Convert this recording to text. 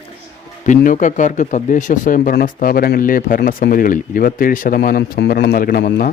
പിന്നോക്കക്കാർക്ക് തദ്ദേശ സ്വയംഭരണ സ്ഥാപനങ്ങളിലെ ഭരണസമിതികളിൽ 27% സംവരണം നൽകണമെന്ന